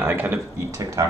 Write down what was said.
I kind of eat TikTok.